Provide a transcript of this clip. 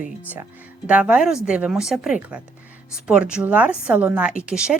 Давай роздивимося приклад. Sporcular salona ikişer.